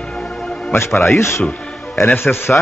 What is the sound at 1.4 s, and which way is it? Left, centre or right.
Music, centre.